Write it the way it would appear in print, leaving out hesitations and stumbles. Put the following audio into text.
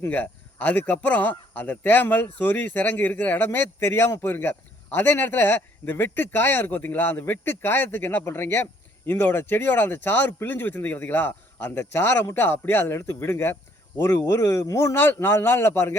அதுக்கப்புறம் அந்த தேமல் சொறி சிரங்கு இருக்கிற இடமே தெரியாமல் போயிருங்க. அதே நேரத்தில் இந்த வெட்டு காயம் இருக்குது பார்த்தீங்களா, அந்த வெட்டு காயத்துக்கு என்ன பண்ணுறீங்க, இந்தோட செடியோட அந்த சாறு பிழிஞ்சு வச்சுருந்தீங்க பார்த்தீங்களா, அந்த சாறை மட்டும் அப்படியே அதில் எடுத்து விடுங்க. ஒரு 3 நாள் 4 நாளில் பாருங்கள்.